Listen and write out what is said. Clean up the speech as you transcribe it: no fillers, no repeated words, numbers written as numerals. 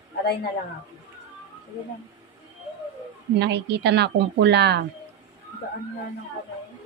Aray na lang ako. Sige lang. Nakikita na akong pula. Gaan nga ng kamay.